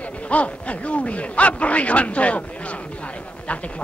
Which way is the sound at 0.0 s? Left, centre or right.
Left.